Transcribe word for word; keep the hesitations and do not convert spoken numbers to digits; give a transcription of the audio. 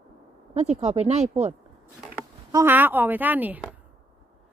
มันสิเข้าไปในโพด เขาหาออกไปทางนี่